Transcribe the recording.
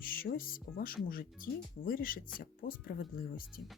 Щось у вашому житті вирішиться по справедливості.